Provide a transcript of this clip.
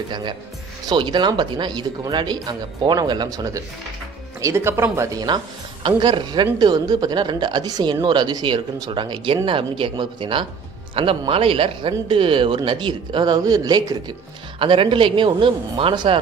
இருக்காங்க. ஸோ இதெல்லாம் பார்த்தீங்கன்னா இதுக்கு முன்னாடி அங்கே போனவங்க எல்லாம் சொன்னது. இதுக்கப்புறம் பார்த்தீங்கன்னா அங்கே ரெண்டு வந்து பார்த்தீங்கன்னா ரெண்டு அதிசயம், இன்னொரு அதிசயம் இருக்குன்னு சொல்கிறாங்க. என்ன அப்படின்னு கேட்கும்போது பார்த்தீங்கன்னா அந்த மலையில் ரெண்டு ஒரு நதி இருக்குது, அதாவது லேக் இருக்குது. அந்த ரெண்டு லேக்குமே ஒன்று மானசா.